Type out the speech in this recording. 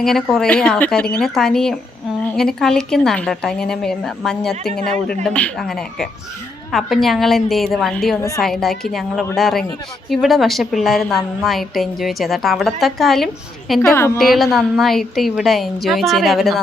ഇങ്ങനെ കുറേ ആൾക്കാരിങ്ങനെ തനിയെ ഇങ്ങനെ കളിക്കുന്നുണ്ട് കേട്ടോ, ഇങ്ങനെ മഞ്ഞത്തിങ്ങനെ ഉരുണ്ടും അങ്ങനെയൊക്കെ. അപ്പം ഞങ്ങൾ എന്ത് ചെയ്ത്, വണ്ടി ഒന്ന് സൈഡാക്കി ഞങ്ങളിവിടെ ഇറങ്ങി. ഇവിടെ പക്ഷെ പിള്ളേർ നന്നായിട്ട് എൻജോയ് ചെയ്തു കേട്ടോ. അവിടത്തെക്കാളും എന്റെ കുട്ടികൾ നന്നായിട്ട് ഇവിടെ എൻജോയ് ചെയ്ത്. അവർ.